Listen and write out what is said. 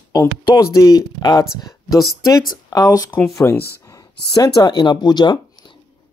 On Thursday at the State House Conference Center in Abuja.